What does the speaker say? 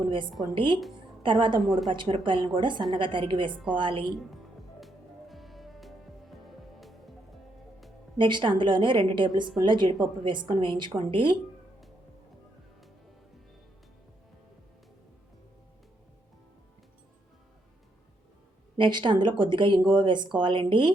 వేసుకోండి. తర్వాత 3 పచ్చిమిరపకాయలను కూడా సన్నగా తరిగి వేసుకోవాలి. నెక్స్ట్ అందులోనే 2 టేబుల్ స్పూన్ల జీడిపప్పు వేసుకొని వేయించుకోండి. నెక్స్ట్ అందులో కొద్దిగా ఇంగువ వేసుకోవాలండి.